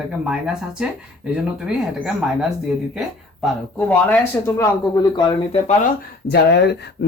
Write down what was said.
Minus আছে, এই জন্য তুমি এটাকে মাইনাস দিয়ে দিতে পারো। খুব অনায়াসে তোমরা অঙ্কগুলি করে নিতে পারো। যারা